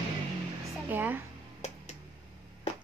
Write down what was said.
Ya.